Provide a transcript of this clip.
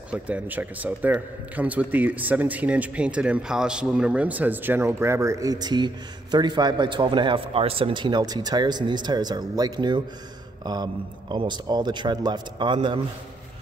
Click that and check us out there. It comes with the 17-inch painted and polished aluminum rims, has General Grabber AT 35 by 12.5 R17 LT tires, and these tires are like new. Almost all the tread left on them.